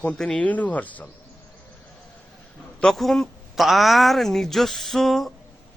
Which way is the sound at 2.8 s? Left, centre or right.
Centre.